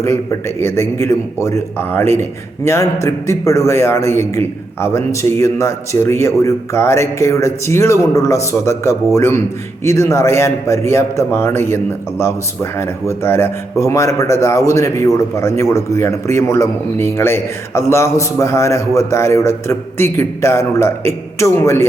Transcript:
പ്പെട്ട ഏതെങ്കിലും ഒരു ആളിനെ ഞാൻ തൃപ്തിപ്പെടുകയാണ് എങ്കിൽ അവൻ ചെയ്യുന്ന ചെറിയ ഒരു കാരക്കയുടെ ചീള് കൊണ്ടുള്ള സ്വതക്ക പോലും ഇത് നിറയാൻ പര്യാപ്തമാണ് എന്ന് അള്ളാഹു സുബ്ഹാനഹു വതആല ബഹുമാനപ്പെട്ട ദാവൂദ് നബിയോട് പറഞ്ഞു കൊടുക്കുകയാണ്. പ്രിയമുള്ള മുഅ്മിനീങ്ങളെ, അള്ളാഹു സുബ്ഹാനഹു വതആലയുടെ തൃപ്തി കിട്ടാനുള്ള ഏറ്റവും വലിയ